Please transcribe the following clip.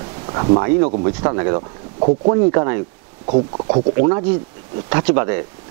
まあ、飯野君も言ってたんだけど、ここに行かない、ここ同じ立場で。